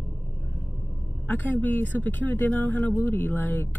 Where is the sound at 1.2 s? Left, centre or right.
Left.